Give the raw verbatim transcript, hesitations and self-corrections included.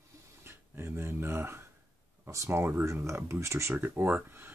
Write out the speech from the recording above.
And then uh, a smaller version of that booster circuit, or